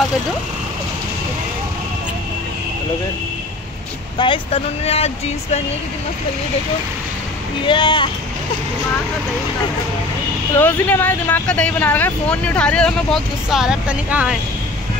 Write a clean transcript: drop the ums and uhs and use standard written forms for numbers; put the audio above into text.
कर दो। चलो फिर। गाइस तनु ने आज जीन्स पहनी है, कितनी मस्त लग रही है देखो। ये रोजी ने हमारे दिमाग का दही बना रखा है, फोन नहीं उठा रही है और हमें बहुत गुस्सा आ रहा है, पता नहीं कहाँ है।